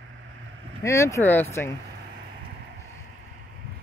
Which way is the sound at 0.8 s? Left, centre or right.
Centre.